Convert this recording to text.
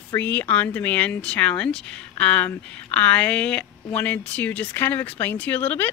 Free on-demand challenge. I wanted to just kind of explain to you a little bit.